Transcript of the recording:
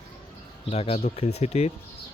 ঢাকা দক্ষিণ সিটির।